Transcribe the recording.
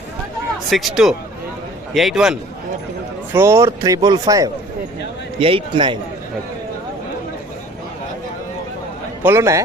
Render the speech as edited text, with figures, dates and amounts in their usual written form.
628145589. పొలున్నాయా?